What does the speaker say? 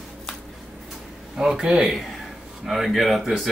Okay, now I can get out this